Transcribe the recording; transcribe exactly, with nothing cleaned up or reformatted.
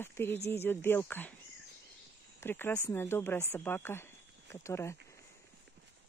Впереди идет белка. Прекрасная, добрая собака, которая